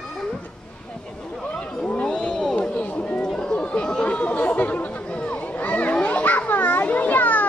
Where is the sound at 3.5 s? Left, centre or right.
Left.